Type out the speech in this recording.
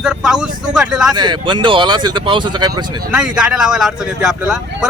जर पाऊस उघडलेला असेल. नाही, बंद व्हायला असेल तर पावसाचा काय प्रश्न आहे? नाही, गाड्या लावायला अडचण येते आपल्याला. परत.